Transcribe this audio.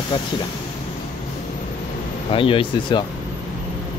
ကီၢ်ထံးလီၤ, ယိၤစံးစံး.